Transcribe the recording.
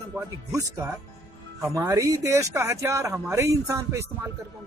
आतंकवादी घुसकर हमारे ही देश का हथियार हमारे ही इंसान पे इस्तेमाल करके।